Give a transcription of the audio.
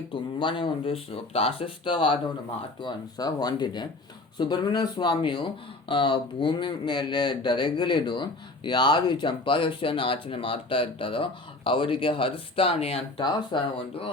ತುಂಬಾ ಒಂದು ಪ್ರಾಶಸ್ತ್ಯವಾದ ಒಂದು ಮಹತ್ವವನ್ನು ಸಹ ಹೊಂದಿದೆ. ಸುಬ್ರಹ್ಮಣ್ಯ ಸ್ವಾಮಿಯು ಭೂಮಿ ಮೇಲೆ ಧರೆಗಿಳಿದು ಯಾರು ಈ ಚಂಪಾಷಷ್ಠಿಯನ್ನು ಆಚರಣೆ ಮಾಡ್ತಾ ಇರ್ತಾರೋ ಅವರಿಗೆ ಹರಿಸ್ತಾನೆ ಅಂತ ಸಹ ಒಂದು.